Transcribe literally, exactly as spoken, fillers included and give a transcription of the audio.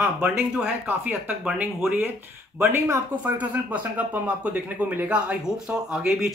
हाँ, बर्निंग जो है काफी हद तक बर्निंग हो रही है। बर्निंग में आपको five thousand percent का पंप आपको देखने को मिलेगा। I hope so आगे भी।